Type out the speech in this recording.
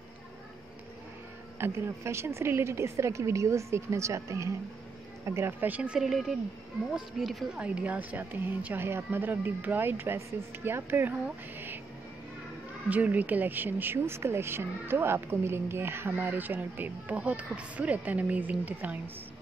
अगर आप फैशन से रिलेटेड इस तरह की वीडियोस देखना चाहते हैं, अगर आप फैशन से related most beautiful ideas चाहते हैं, चाहे आप mother of the bride dresses या फिर हों jewellery collection, shoes collection, तो आपको मिलेंगे हमारे चैनल पे बहुत खूबसूरत and amazing designs.